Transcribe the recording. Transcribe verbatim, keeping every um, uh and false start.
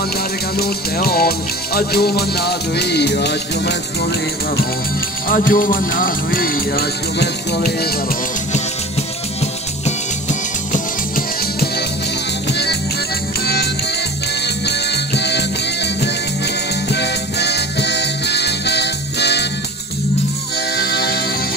Andare che non te ho, aggio mandato io, aggio perso le parole, aggio mandato io, aggio perso le parole.